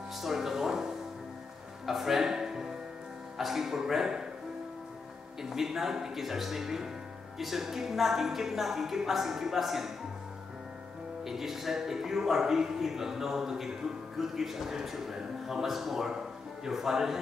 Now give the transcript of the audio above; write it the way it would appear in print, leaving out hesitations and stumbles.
Story of the Lord, a friend asking for bread. In midnight, the kids are sleeping. Jesus said, keep knocking, keep knocking, keep asking, keep asking. And Jesus said, if you are being evil, know to give good, good gifts unto your children, how much more your Father in